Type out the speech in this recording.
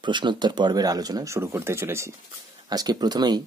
প্রশ্নোত্তর পর্বের আলোচনা শুরু করতে চলেছি। আজকে প্রথমেই